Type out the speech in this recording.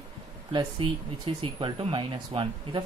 plus c which is equal to minus 1. இதை.